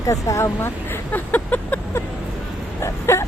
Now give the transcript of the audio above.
Kasama.